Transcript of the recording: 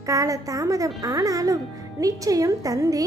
கால தாமதம் ஆனாலும் நிச்சயம் தந்தே.